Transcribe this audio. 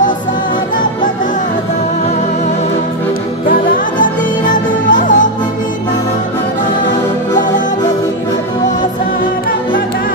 Sarà pagata, ca la gaddina tua, ogni nanna, ca la gaddina tua sarà pagata.